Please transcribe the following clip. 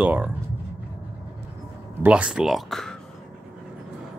Blast Lock.